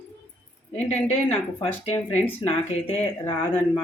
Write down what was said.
ఏంటంటే నాకు first time friends, నాకైతే రాదన్నమాట.